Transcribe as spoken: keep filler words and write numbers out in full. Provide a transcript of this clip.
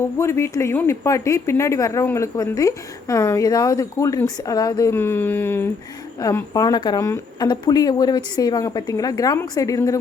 ஒவ்வொரு வீட்லேயும் நிப்பாட்டி பின்னாடி வர்றவங்களுக்கு வந்து ஏதாவது கூல்ட்ரிங்க்ஸ், அதாவது பானகரம், அந்த புளியை ஊற வச்சு செய்வாங்க பார்த்தீங்களா? கிராம சைடு இருக்கிற.